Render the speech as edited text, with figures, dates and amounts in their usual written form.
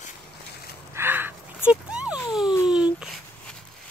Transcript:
What do you think?